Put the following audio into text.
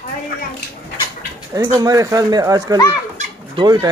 इनको मेरे ख्याल में आजकल दो ही टाइम।